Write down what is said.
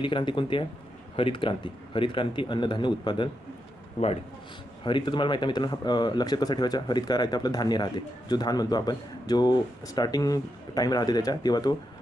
पहिली क्रांती कोणती आहे? हरित क्रांती. हरित क्रांती, अन्नधान्य उत्पादन वाढ. हरित तर तुम्हाला माहिती आहे मित्रांनो, हा लक्षात कसं ठेवायचं? हरित काय राहते? आपलं धान्य राहते. जो धान म्हणतो आपण, जो स्टार्टिंग टाईम राहते त्याच्या, तेव्हा तो.